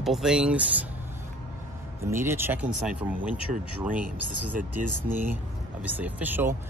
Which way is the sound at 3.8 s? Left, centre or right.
Centre.